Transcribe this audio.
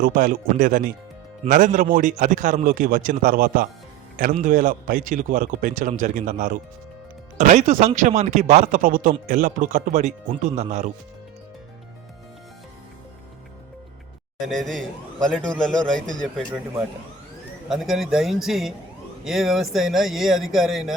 రూపాయలు ఉండేదని, నరేంద్ర మోడీ అధికారంలోకి వచ్చిన తర్వాత 8,000 పైచీలకు వరకు పెంచడం జరిగిందన్నారు. రైతు సంక్షేమానికి భారత ప్రభుత్వం ఎల్లప్పుడూ కట్టుబడి ఉంటుందన్నారు. అనేది పల్లెటూర్లలో రైతులు చెప్పేటువంటి మాట. అందుకని దయించి ఏ వ్యవస్థ అయినా ఏ అధికారి అయినా.